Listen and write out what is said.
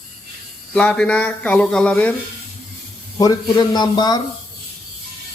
Platina কালো কালারের, ফরিদপুরের নাম্বার।